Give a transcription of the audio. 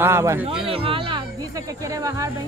Ah, bueno. No, déjala. Dice que quiere bajar.